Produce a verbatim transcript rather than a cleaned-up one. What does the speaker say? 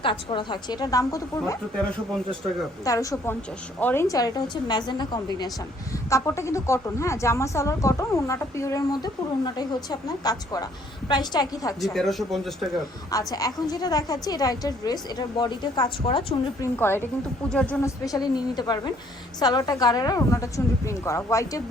কাজ করা থাকছে। এটার দাম কত পড়বে? মাত্র তেরোশো পঞ্চাশ টাকা আপু। তেরোশো পঞ্চাশ। অরেঞ্জ আর এটা হচ্ছে ম্যাজেন্ডা কম্বিনেশন। কাপড়টা কিন্তু কটন, হ্যাঁ, জামা সালোয়ার কটন, ওড়নাটা পিওরের মধ্যে, পুরো ওড়নাটাই হচ্ছে আপনার কাজ করা। প্রাইসটা একই থাকছে। জি, তেরোশো পঞ্চাশ টাকা আপু। আচ্ছা, এখন যেটা দেখাচ্ছি এটা একটা ড্রেস, এটার বডিতে কাজ করা, চুনরি প্রিন্ট করা। এটা কিন্তু পূজার জন্য স্পেশালি নিয়ে নিতে পারবেন। সালোয়ারটা গারারা, ওড়নাটা চুনরি প্রিন্ট করা, হোয়াইটে।